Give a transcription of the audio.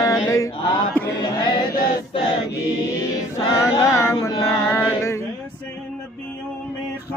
आप है दस्तगीर सलाम अलैहि। जैसे नबियों में।